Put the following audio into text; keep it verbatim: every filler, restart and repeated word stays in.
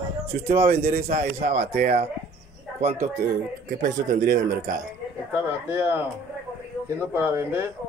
Si usted va a vender esa, esa batea, ¿cuánto, qué precio tendría en el mercado? Esta batea, siendo para vender,